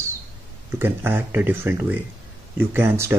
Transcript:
You can act a different way. You can step.